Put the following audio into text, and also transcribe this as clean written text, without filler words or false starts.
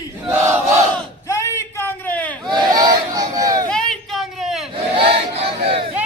Jai Congress, Jai Congress.